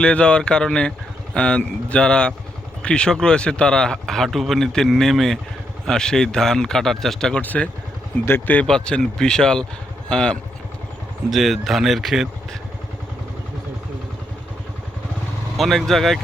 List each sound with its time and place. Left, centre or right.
0.0 s speech: centre
7.4 s speech: centre
8.6 s speech: centre
11.3 s speech: centre
15.5 s speech: centre